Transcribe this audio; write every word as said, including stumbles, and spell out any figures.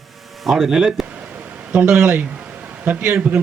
அவருடைய நிலத்தை தொண்டர்களை தட்டி எழுப்புகின்ற.